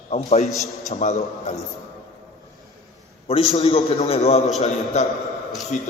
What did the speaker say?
A un país chamado Galicia. Por iso digo que non é doado salientar os fitos.